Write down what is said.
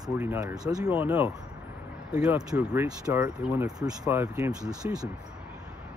49ers. As you all know, they got off to a great start. They won their first 5 games of the season.